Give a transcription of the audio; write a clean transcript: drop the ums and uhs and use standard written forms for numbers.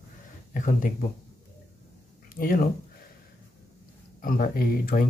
এখন দেখব। এই জন্য আমরা এই ড্রয়িং।